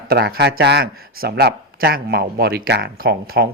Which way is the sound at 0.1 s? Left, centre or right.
Right.